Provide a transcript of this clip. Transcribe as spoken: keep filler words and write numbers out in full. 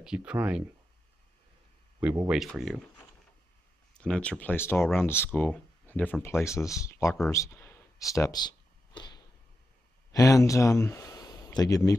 Keep crying. We will wait for you. The notes are placed all around the school in different places, lockers, steps. And um, they give me